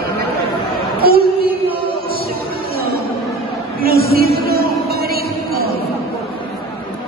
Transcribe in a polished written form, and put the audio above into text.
Último llamado, Luciano Varisco.